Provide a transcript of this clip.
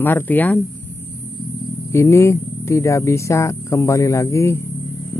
Artian ini tidak bisa kembali lagi.